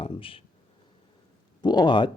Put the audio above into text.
Bu ağaç.